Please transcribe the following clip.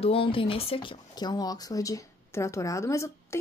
Ontem nesse aqui, ó, que é um Oxford tratorado, mas eu tenho.